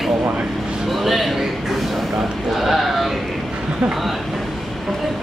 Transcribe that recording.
Oo nga.